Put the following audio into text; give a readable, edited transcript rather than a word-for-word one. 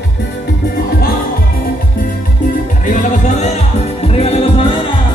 Arriba la gozadera, arriba la gozadera.